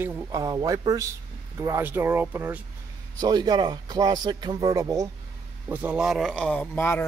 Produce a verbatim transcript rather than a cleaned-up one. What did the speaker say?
Uh, wipers, garage door openers. So you got a classic convertible with a lot of uh, modern.